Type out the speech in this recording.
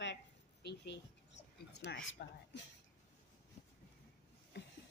Back, Fifi. It's my spot.